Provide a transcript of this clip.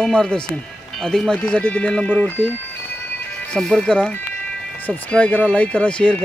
मार्गदर्शन. अधिक माहितीसाठी दिलेल्या नंबरवरती संपर्क करा. सबस्क्राईब करा, लाईक करा, शेअर करा.